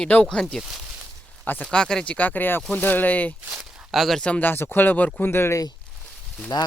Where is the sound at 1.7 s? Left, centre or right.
Centre.